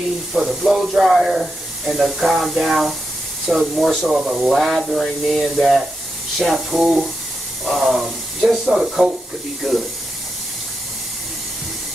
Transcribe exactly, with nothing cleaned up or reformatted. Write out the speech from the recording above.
For the blow dryer and to calm down, so it's more so of a lathering in that shampoo, um, just so the coat could be good.